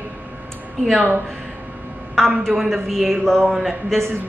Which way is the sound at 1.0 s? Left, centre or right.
Right.